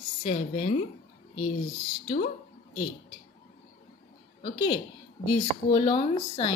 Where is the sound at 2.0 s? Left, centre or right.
Left.